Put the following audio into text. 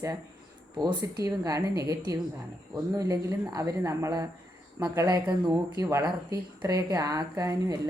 പോസിറ്റീവും കാണും, നെഗറ്റീവും കാണും. ഒന്നുമില്ലെങ്കിലും അവർ നമ്മളെ മക്കളെയൊക്കെ നോക്കി വളർത്തി ഇത്രയൊക്കെ ആക്കാനും എല്ലാം.